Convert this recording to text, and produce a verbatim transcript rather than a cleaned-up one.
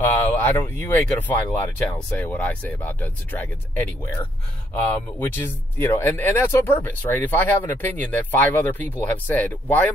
Uh, I don't. You ain't gonna find a lot of channels saying what I say about Dungeons and Dragons anywhere, um, which is, you know, and, and that's on purpose, right? If I have an opinion that five other people have said, why am